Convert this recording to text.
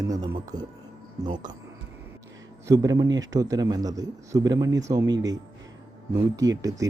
എന്ന് നമുക്ക് നോക്കാം. സുബ്രഹ്മണ്യ അഷ്ടോത്തരം എന്നത് സുബ്രഹ്മണ്യ സ്വാമിയുടെ 108.